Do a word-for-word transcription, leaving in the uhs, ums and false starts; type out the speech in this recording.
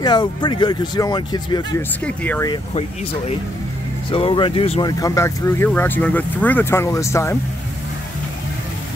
You know, pretty good because you don't want kids to be able to escape the area quite easily. So what we're gonna do is we're gonna come back through here. We're actually gonna go through the tunnel this time.